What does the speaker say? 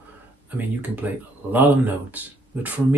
I mean, you can play a lot of notes, but for me,